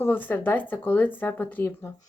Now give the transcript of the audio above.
Все вдасться, коли це потрібно.